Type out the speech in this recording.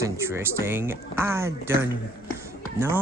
Interesting. I don't know.